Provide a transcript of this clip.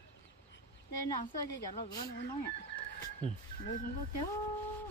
Đây nào sơ cho chả lo nó nói ạ. Ừ. Rồi chúng có thiếu.